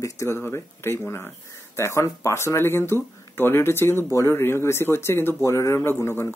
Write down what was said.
ব্যক্তিগতভাবে এটাই মনে হয়। তা এখন পার্সোনালি কিন্তু টলিউডের চেয়ে কিন্তু বলিউড রিমেক বেশি করছে, কিন্তু বলিউডের আমরা গুণগান।